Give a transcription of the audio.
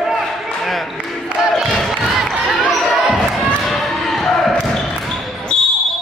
Yeah.